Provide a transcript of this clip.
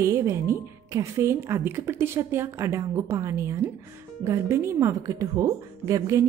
තේ වැනි කැෆේන් අධික ප්‍රතිශතයක් අඩංගු පානයන් ගර්භණී මවකට හෝ ගැබ්.